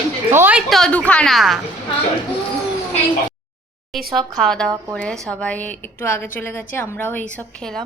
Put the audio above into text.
ওই তো দুখানা। এই সব খাওয়া দাওয়া করে সবাই একটু আগে চলে গেছে, আমরাও এই সব খেলাম।